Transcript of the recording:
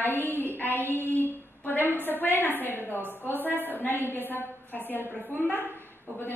Ahí se pueden hacer dos cosas, una limpieza facial profunda o podemos